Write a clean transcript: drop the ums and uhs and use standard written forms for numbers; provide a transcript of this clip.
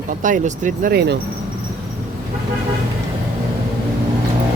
Patay, lost thread na rin, oh.